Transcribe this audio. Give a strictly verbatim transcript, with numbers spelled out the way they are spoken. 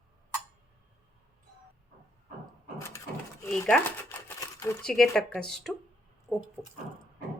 ಈಗ ರುಚಿಗೆ ತಕ್ಕಷ್ಟು ಉಪ್ಪು.